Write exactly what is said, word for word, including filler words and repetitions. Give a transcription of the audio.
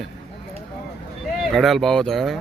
గడాలు బాగోదా?